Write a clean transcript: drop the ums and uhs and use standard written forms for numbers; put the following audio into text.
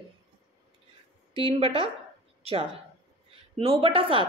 3/4। 9/7।